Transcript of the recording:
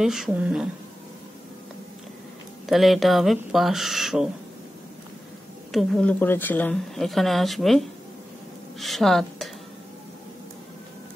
0, তাহলে এটা হবে 500। একটু ভুল করেছিলাম, এখানে আসবে 7।